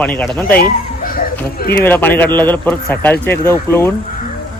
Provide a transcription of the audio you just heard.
पाणी काढत ना ताई, तीन वेळा पाणी काढायला लागेल. परत सकाळचे एकदा उकलवून.